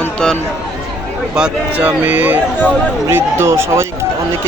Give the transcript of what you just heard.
সন্তান, বাচ্চা, মেয়ে, বৃদ্ধ সবাই অনেকে।